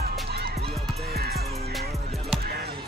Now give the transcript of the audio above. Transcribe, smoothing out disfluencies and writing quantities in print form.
Do your thing, 21. Yellow diamonds.